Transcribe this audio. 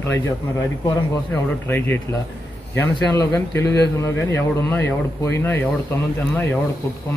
Try చేస్తున్నారు. అధికారం కోసం ఎవడో ట్రై చేయట్లా. జనసేనలో కానీ తెలుగుదేశంలో కానీ ఎవడున్నా, ఎవడు పోయినా, ఎవడు తన్నులు తిన్నా, ఎవడు కొట్టుకున్నా.